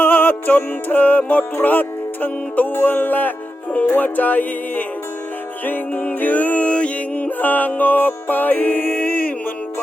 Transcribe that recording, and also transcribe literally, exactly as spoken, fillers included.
กจนเธอหมดรักทั้งตัวและหัวใจ ยิ่งยื้อยิ่งห่างออกไป เหมือน